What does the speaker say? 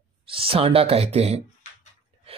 सांडा कहते हैं।